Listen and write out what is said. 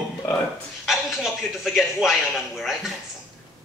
But I didn't come up here to forget who I am and where I come from.